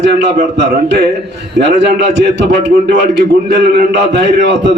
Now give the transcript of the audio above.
జెండా పెడతారు. అంటే ఎర్ర జెండా చేత్తో పట్టుకుంటే వాడికి గుండెల నిండా ధైర్యం వస్తుంది.